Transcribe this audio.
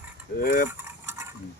เออ